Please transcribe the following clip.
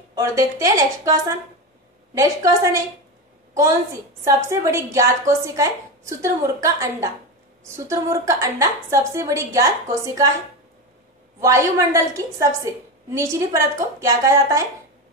और देखते हैं next question. Next question है, कौन सी सबसे बड़ी ज्ञात कोशिका है? शुतुरमुर्ग का अंडा। शुतुरमुर्ग का अंडा सबसे बड़ी ज्ञात कोशिका है। वायुमंडल की सबसे निचली परत को क्या कहा जाता है?